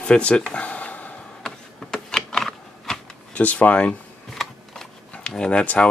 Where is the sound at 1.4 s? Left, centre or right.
Centre.